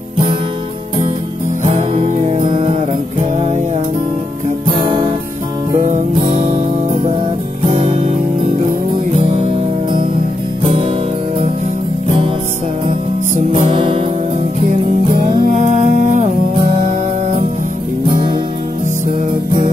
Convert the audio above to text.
Hanya rangkaian kata pengobat rindu yang terasa semakin dalam. Ingin segera.